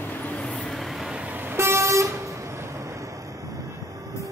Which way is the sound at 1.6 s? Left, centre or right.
Right.